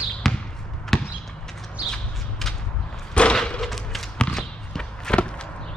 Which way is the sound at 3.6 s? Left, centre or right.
Centre.